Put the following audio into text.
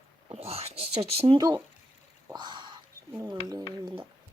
와, 진짜 진동. 와, 진동 울린다.